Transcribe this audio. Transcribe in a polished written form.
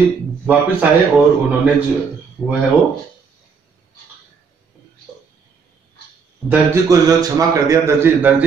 वापस आए और उन्होंने जो वो है वो दर्जी को जो क्षमा कर दिया। दर्जी।